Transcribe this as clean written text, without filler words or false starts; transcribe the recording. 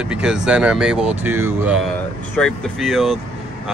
Because then I'm able to stripe the field.